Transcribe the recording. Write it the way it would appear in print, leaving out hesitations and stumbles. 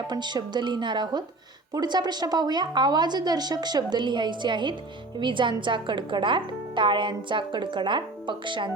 आपण शब्द लिहिणार आहोत. पुढचा प्रश्न पाहूया. आवाजदर्शक शब्द लिहायचे आहेत. विजांचा कडकडाट, टाळ्यांचा कडकडाट, पक्ष्यांचा.